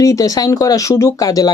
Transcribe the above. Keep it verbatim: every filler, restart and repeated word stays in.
ফ্রিতে সাইন করার সুযোগ কাজে।